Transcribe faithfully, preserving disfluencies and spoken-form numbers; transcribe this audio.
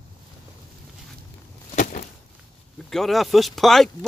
We've got our first pike.